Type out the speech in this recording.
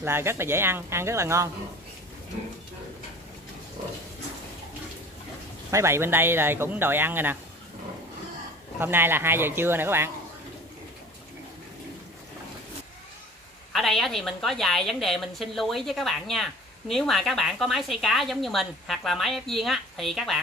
Là rất là dễ ăn, ăn rất là ngon. Mấy bầy bên đây là cũng đòi ăn rồi nè. Hôm nay là 2 giờ trưa nè các bạn. Ở đây thì mình có vài vấn đề mình xin lưu ý với các bạn nha. Nếu mà các bạn có máy xay cá giống như mình hoặc là máy ép viên á, thì các bạn.